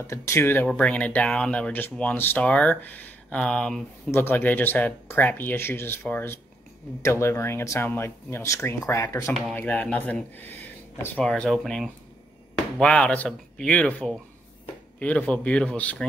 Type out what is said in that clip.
But the two that were bringing it down that were just 1 star, looked like they just had crappy issues as far as delivering. It sounded like, you know, screen cracked or something like that. Nothing as far as opening. Wow, that's a beautiful, beautiful, beautiful screen.